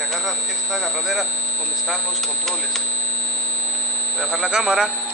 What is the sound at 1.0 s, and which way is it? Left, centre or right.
Speech, centre.